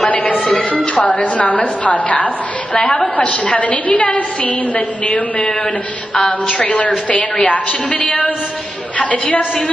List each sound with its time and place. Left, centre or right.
0.0 s a woman's voice: left
6.6 s a woman's voice: left